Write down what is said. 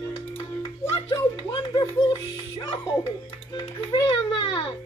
What a wonderful show! Grandma!